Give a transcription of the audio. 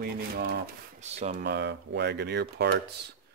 Cleaning off some Wagoneer parts.